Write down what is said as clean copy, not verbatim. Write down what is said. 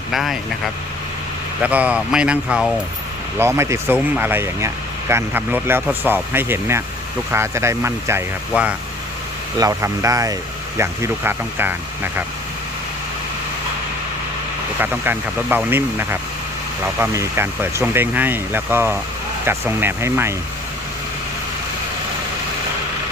ได้นะครับ แล้วก็ไม่นั่งเพลาล้อไม่ติดซุ้มอะไรอย่างเงี้ย การทำรถแล้วทดสอบให้เห็นเนี่ย ลูกค้าจะได้มั่นใจครับว่า เราทำได้อย่างที่ลูกค้าต้องการนะครับ ลูกค้าต้องการขับรถเบานิ่มนะครับ เราก็มีการเปิดช่วงเด้งให้ แล้วก็จัดทรงแหนบให้ใหม่